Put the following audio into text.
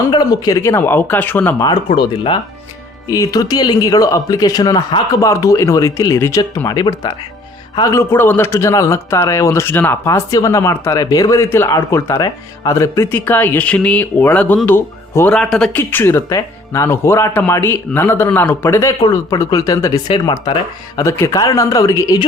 ಮಂಗಳಮುಖಿಯರಿಗೆ ನಾವು ಅವಕಾಶವನ್ನು ಮಾಡಿಕೊಡೋದಿಲ್ಲ, ಈ ತೃತೀಯ ಲಿಂಗಿಗಳು ಅಪ್ಲಿಕೇಶನನ್ನು ಹಾಕಬಾರ್ದು ಎನ್ನುವ ರೀತಿಯಲ್ಲಿ ರಿಜೆಕ್ಟ್ ಮಾಡಿ ಬಿಡ್ತಾರೆ. ಆಗಲೂ ಕೂಡ ಒಂದಷ್ಟು ಜನ ನಗ್ತಾರೆ, ಒಂದಷ್ಟು ಜನ ಅಪಹಾಸ್ಯವನ್ನು ಮಾಡ್ತಾರೆ, ಬೇರೆ ಬೇರೆ ರೀತಿಯಲ್ಲಿ ಆಡ್ಕೊಳ್ತಾರೆ. ಆದರೆ ಪ್ರೀತಿಕಾ ಯಶಿನಿ ಒಳಗೊಂದು ಹೋರಾಟದ ಕಿಚ್ಚು ಇರುತ್ತೆ. ನಾನು ಹೋರಾಟ ಮಾಡಿ ನನ್ನದನ್ನು ನಾನು ಪಡೆದುಕೊಳ್ತೇನೆ ಅಂತ ಡಿಸೈಡ್ ಮಾಡ್ತಾರೆ. ಅದಕ್ಕೆ ಕಾರಣ ಅಂದರೆ ಅವರಿಗೆ.